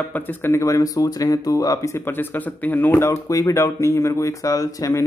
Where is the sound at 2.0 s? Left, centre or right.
Left.